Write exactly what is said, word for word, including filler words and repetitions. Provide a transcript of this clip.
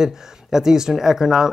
At the Eastern Economic.